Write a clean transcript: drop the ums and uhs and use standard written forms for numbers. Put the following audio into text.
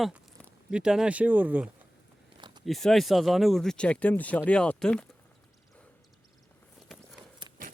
Bir tane şey vurdu. İsrail sazanı vurdu, çektim dışarıya attım.